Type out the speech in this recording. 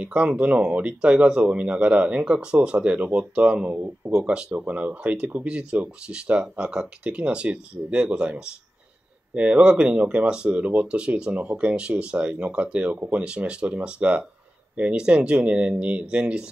患部の立体画像を見ながら遠隔操作でロボットアームを動かして行うハイテク技術を駆使した画期的な手術でございます。我が国におけますロボット手術の保険収載の過程をここに示しておりますが、2012年に前立